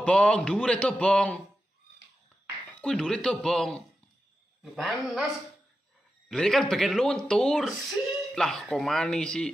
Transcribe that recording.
Bong, dhuwure to, Bong. Kuwi dhuwure to, Bong. Panas. Lah ini kan bagian luntur. Lah kok mani sih.